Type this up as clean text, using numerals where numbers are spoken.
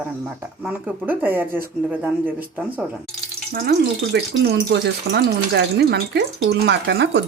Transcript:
అనమాట. మనకు ఇప్పుడు తయారు చేసుకునే విధానం చూపిస్తాను చూడండి. మనం మూకుడు పెట్టుకుని నూనె పోసేసుకున్నాం. నూనె కాగిని మనకి పూలు మకాన.